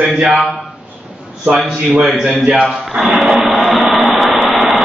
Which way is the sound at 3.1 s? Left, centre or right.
Centre.